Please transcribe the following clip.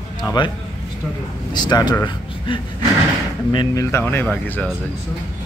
भाइ, starter, main मिल त आउनै बाँकी छ अझै।